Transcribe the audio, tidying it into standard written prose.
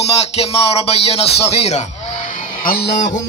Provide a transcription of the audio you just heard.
كما ربينا الصغيرة. اللهم.